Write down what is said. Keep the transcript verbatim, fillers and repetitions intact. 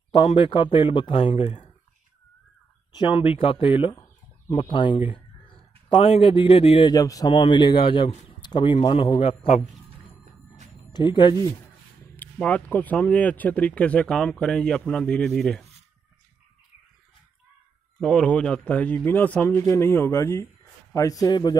तांबे का तेल बताएंगे, चांदी का तेल बताएंगे, बताएंगे धीरे धीरे, जब समय मिलेगा, जब कभी मन होगा तब। ठीक है जी, बात को समझें, अच्छे तरीके से काम करें जी अपना, धीरे धीरे और हो जाता है जी, बिना समझ के नहीं होगा जी। ऐसे।